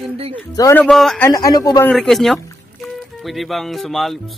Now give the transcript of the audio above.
So ano po bang request nyo? Pwede bang